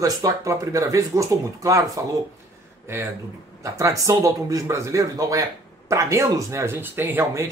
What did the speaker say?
Da Stock pela primeira vez e gostou muito. Claro, falou da tradição do automobilismo brasileiro, e não é para menos, né? A gente tem realmente